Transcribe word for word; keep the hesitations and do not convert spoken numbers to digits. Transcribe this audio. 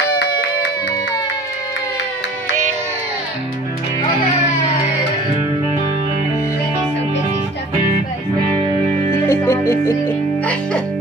Yeah. Randy's so busy stuffing his face. He missed all the singing.